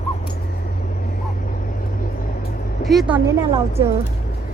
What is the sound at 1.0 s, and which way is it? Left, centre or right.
Vehicle, left.